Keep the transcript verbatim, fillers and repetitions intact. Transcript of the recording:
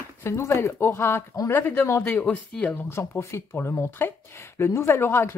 Ce nouvel oracle, on me l'avait demandé aussi, donc j'en profite pour le montrer. Le nouvel oracle.